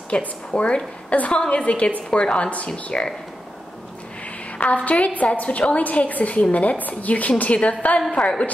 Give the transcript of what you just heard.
Gets poured, as long as it gets poured onto here. After it sets, which only takes a few minutes, you can do the fun part, which